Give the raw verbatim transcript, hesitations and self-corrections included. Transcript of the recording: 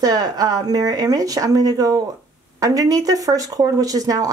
The uh, mirror image. I'm gonna go underneath the first cord, which is now